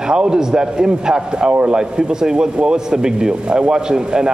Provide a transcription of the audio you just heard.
How does that impact our life? People say, what's the big deal? I watch an